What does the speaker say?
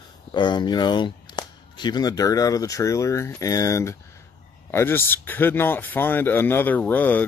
You know, keeping the dirt out of the trailer, and I just could not find another rug.